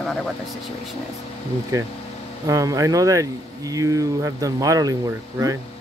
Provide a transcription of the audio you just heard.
No matter what their situation is. Okay. I know that you have done modeling work, right?